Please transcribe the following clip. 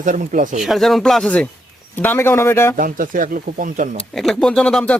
4 মণ plus হবে। 4.5 মণ plus আছে। দামে কেমন হবে এটা? দাম চাচ্ছে 1,55,000। 1,55,000 দাম।